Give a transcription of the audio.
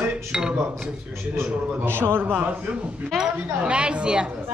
Çorba, bizim Türkçe'de çorba. Çorba. Merziye.